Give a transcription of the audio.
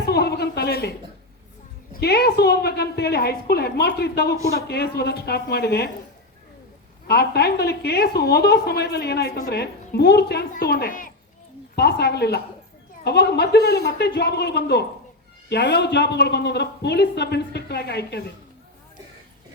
ಓದ್ಬೇಕಂತ ತಲೆಯಲ್ಲಿ. KAS ಓದ್ಬೇಕಂತೇಳಿ high school head master ಇದ್ದಾಗ ಕೂಡ ಕೆಎಎಸ್ ಓದಕ್ಕೆ ಸ್ಟಾರ್ಟ್ ಮಾಡಿದೆ. ಆ ಟೈಮ್ದಲ್ಲಿ ಕೆಎಎಸ್ ಓದೋ ಸಮಯದಲ್ಲಿ ಏನಾಯ್ತಂದ್ರೆ, ಮೂರು ಚಾನ್ಸ್ ತಗೊಂಡೆ, ಪಾಸ್ ಆಗಲಿಲ್ಲ. ಅವಾಗ ಮಧ್ಯದಲ್ಲಿ ಮತ್ತೆ ಜಾಬ್ಗಳು ಬಂದು, ಯಾವ್ಯಾವ ಜಾಬ್ಗಳು ಬಂದು ಅಂದ್ರೆ, police sub inspector ಆಗಿ ಆಯ್ಕೆ ಆದೆ.